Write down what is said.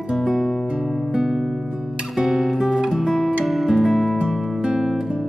(no speech)